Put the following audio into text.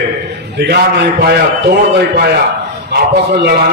बिगाड़ नहीं पाया, तोड़ नहीं पाया, आपस में लड़ाने।